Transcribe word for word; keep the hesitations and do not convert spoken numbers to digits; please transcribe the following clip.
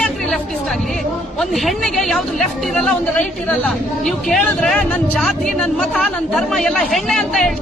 ಯಾಕ್ರಿ ಲೆಫ್ಟಿಸ್ಟ್ ಆಗ್ಲಿ? ಒಂದ್ ಹೆಣ್ಣಿಗೆ ಯಾವ್ದು ಲೆಫ್ಟ್ ಇರಲ್ಲ, ಒಂದು ರೈಟ್ ಇರಲ್ಲ. ನೀವು ಕೇಳಿದ್ರೆ ನನ್ ಜಾತಿ, ನನ್ ಮತ, ನನ್ ಧರ್ಮ ಎಲ್ಲ ಹೆಣ್ಣೆ ಅಂತ ಹೇಳ್ತಾರೆ.